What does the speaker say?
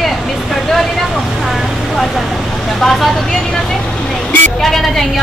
Miss करते हो अलीना को? हाँ, बहुत ज़्यादा। अच्छा, बात बात होती है अलीना से? नहीं। क्या कहना चाहेंगे?